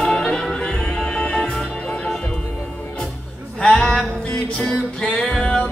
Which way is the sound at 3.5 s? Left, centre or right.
Centre.